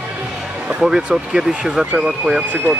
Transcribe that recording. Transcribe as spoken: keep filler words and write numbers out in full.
A powiedz, od kiedy się zaczęła Twoja przygoda?